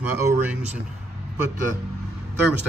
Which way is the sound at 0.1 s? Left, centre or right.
Centre.